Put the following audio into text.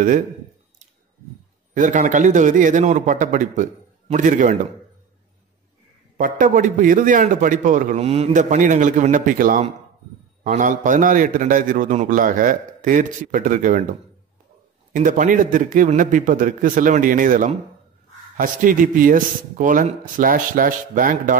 இதற்கான கல்வி தகுதி ஏதேனும் ஒரு பட்டப்படிப்பு முடித்திருக்க வேண்டும். பட்டப்படிப்பு இறுதியாண்டு படிப்பவர்களும் இந்த பணியிடங்களுக்கு விண்ணப்பிக்கலாம். ஆனால் 16/8/2021க்குள்ளாக தேர்ச்சி பெற்றிருக்க வேண்டும். இந்த பணியிடத்திற்கு விண்ணப்பிப்பதற்கு செல்ல வேண்டிய இணையதளம் https://bank.